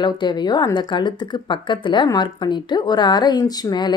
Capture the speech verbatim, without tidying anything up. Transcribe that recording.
அளவு தேவையோ அந்த கழுத்துக்கு பக்கத்தில் மார்க் பண்ணிவிட்டு ஒரு அரை இன்ச் மேலே.